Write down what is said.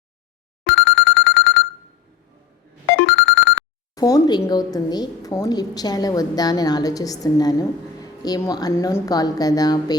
Phone ring అవుతుంది. Phone lift చేయాలా వద్దా అని ఆలోచిస్తున్నాను. ఏమో అన్నోన్ కాల్ కదా.